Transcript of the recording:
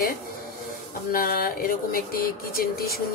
আপনারা এরকম একটি কিচেন টিস্যু।